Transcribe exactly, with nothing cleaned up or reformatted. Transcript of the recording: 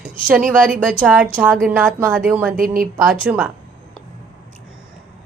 શનિવારી બજાર, જાગનાથ મહાદેવ મંદિરની બાજુમાં.